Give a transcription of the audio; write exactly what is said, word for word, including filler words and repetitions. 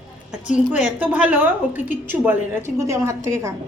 আর চিঙ্কু এত ভালো, ওকে কিচ্ছু বলে না। চিঙ্কু, তুই আমার হাত থেকে খা।